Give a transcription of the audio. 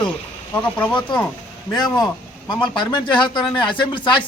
ఒక ప్రభుత్వం మేము మమ్మల్ని పర్మనెంట్ చేసేస్తానని అసెంబ్లీ సాక్షి.